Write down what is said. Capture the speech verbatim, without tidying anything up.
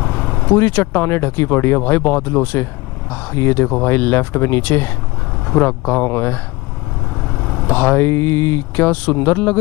पूरी चट्टानें ढकी पड़ी है भाई बादलों से। ये देखो भाई लेफ्ट में नीचे पूरा गांव है भाई, क्या सुंदर लग।